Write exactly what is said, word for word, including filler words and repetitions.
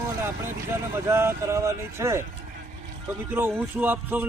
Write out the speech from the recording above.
અને આપણે બીજાને મજા કરાવવાની છે. તો મિત્રો, હું છું આપ સૌ.